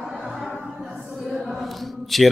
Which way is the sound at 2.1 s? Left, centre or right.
Centre.